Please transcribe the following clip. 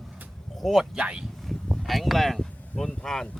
โคตรใหญ่ แข็งแรงทนทาน